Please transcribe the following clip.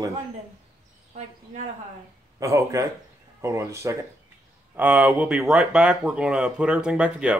London. Like, not Ohio. Oh, okay. Hold on just a second. We'll be right back. We're going to put everything back together.